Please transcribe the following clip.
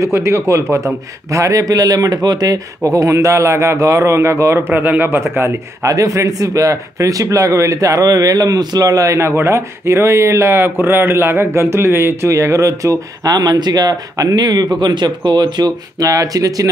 కొద్దిగా కోల్పోతాం. భార్య పిల్లలు ఎమ్మటిపోతే ఒక హుందాలాగా గౌరవంగా గౌరవప్రదంగా బతకాలి. అదే ఫ్రెండ్షిప్ లాగా వెళితే 60 ఏళ్ల ముసలాళ్ళు అయినా కూడా 20 ఏళ్ల కుర్రాడు లాగా గంతులు వేయొచ్చు, ఎగరొచ్చు, మంచిగా అన్నీ విప్పుకొని చెప్పుకోవచ్చు. చిన్న చిన్న.